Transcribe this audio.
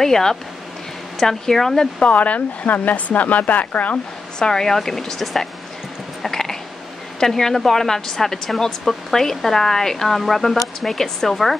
Way up. Down here on the bottom, and I'm messing up my background. Sorry, y'all, give me just a sec. Okay. Down here on the bottom, I just have a Tim Holtz book plate that I rub and buff to make it silver.